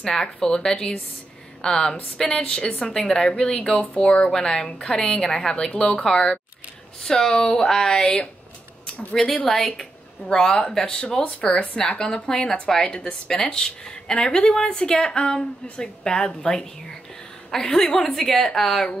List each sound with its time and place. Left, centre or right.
0.0 s a woman's voice: centre
3.9 s a woman's voice: left
4.3 s a woman's voice: centre